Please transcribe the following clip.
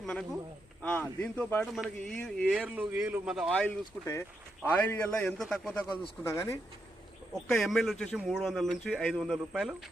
మనకు దీంతో పాటు మనకి ఈ ఏర్లు గీర్లు మన ఆయిల్ చూసుకుంటే ఆయిల్ వల్ల ఎంత తక్కువ తక్కువ చూసుకున్నా కానీ ఒక్క ఎంఎల్ వచ్చేసి 300 నుంచి 500 రూపాయలు.